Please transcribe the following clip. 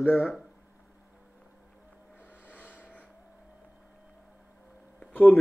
La.